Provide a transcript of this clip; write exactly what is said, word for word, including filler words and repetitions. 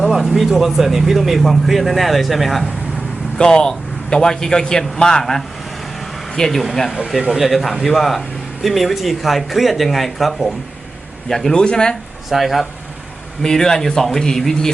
ระหว่างที่พี่ทัวร์คอนเสิร์ตเนี่ยพี่ต้องมีความเครียดแน่ๆเลยใช่ไหมฮะ ก็จะว่าคิดก็เครียดมากนะ เครียดอยู่เหมือนกัน โอเค ผมอยากจะถามพี่ว่าพี่มีวิธีคลายเครียดยังไงครับผม อยากจะรู้ใช่ไหม ใช่ครับ มีเรื่องอยู่สองวิธีวิธี